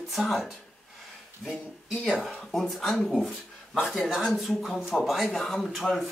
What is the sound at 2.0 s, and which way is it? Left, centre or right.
Speech, centre.